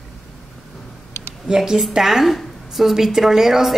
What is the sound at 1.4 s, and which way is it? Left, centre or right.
A woman's voice, centre.